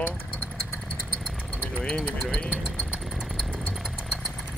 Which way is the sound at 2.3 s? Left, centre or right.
Left.